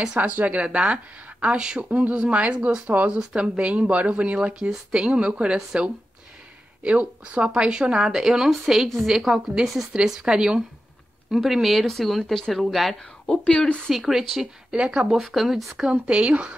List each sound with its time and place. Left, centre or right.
0.0 s a woman's voice: centre
6.8 s speech: right; by 15.9 s centre
15.9 s a woman's voice: centre